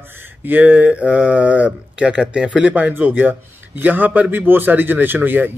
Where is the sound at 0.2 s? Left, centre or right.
Right; by 2.7 s centre.